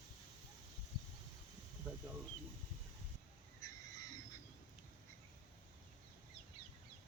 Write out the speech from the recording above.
জল।